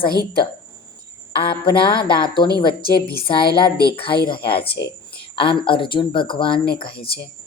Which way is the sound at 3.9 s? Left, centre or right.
Left.